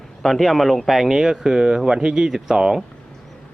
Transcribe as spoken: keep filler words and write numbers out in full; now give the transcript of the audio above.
ตอนที่เอามาลงแปลงนี้ก็คือวันที่ ยี่สิบสอง